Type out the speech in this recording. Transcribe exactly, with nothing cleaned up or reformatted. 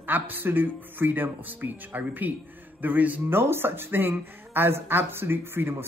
Absolute freedom of speech. I repeat, there is no such thing as absolute freedom of